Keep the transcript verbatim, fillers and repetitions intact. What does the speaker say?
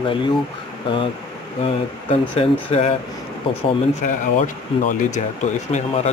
Value conscience है, performance है और नॉलेज है। तो इसमें हमारा।